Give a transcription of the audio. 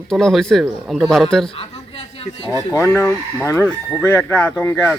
তোলা হয়েছে আমরা ভারতের? এখন মানুষ খুবই একটা আতঙ্কে আছে।